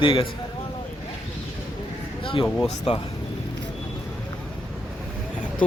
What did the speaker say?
দিয়ে গেছে। কি অবস্থা, এত।